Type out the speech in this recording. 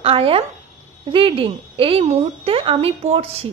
I am reading. এই মুহূর্তে আমি পড়ছি।